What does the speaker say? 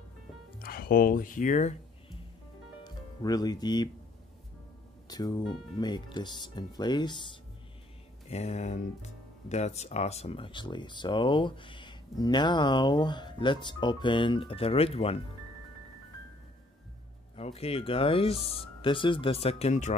Hole here, really deep, to make this in place, and that's awesome actually. So now let's open the red one. Okay, you guys, this is the second